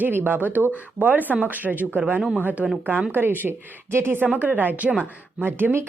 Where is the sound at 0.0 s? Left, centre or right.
Right.